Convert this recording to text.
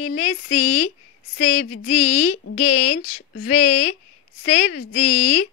Ailesi sevdiği genç ve sevdiği.